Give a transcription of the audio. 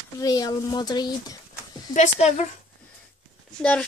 Real Madrid. Best ever. Där.